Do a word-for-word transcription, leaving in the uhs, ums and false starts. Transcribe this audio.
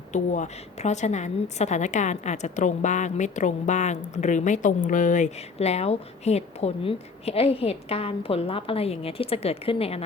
ตัว เพราะฉะนั้นสถานการณ์อาจจะตรงบ้าง ไม่ตรงบ้าง หรือไม่ตรงเลย แล้วเหตุผลเอ้ยเหตุการณ์ผลลัพธ์อะไรอย่างเงี้ยที่จะเกิดขึ้นในอนา